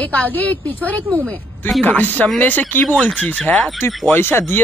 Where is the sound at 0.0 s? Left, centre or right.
Centre.